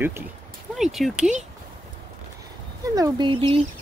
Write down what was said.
Tuki. Hi, Tuki. Hello, baby.